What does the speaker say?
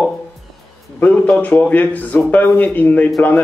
Był to człowiek z zupełnie innej planety.